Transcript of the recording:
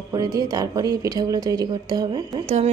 করে দিয়ে তারপরে এই পিঠাগুলো তৈরি করতে হবে। তো আমি